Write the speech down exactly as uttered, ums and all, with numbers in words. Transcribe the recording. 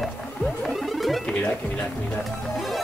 Give me that, give me that, give me that.